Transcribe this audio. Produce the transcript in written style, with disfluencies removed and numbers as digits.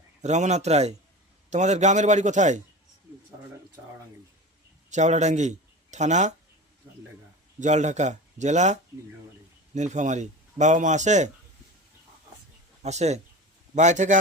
রমনাথ রায়। তোমাদের গ্রামের বাড়ি কোথায়? চাওড়াডাঙ্গি। থানা? জলঢাকা, জেলা? নীলফামারী। বাবা মা আসে? আসে। বাইরে থেকে।